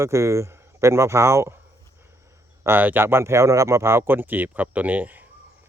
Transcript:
ก็คือเป็นมะพร้าว จากบ้านแพ้วนะครับมะพร้าวก้นจีบครับตัวนี้